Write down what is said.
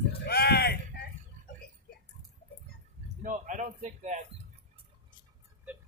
Right. You know, I don't think that.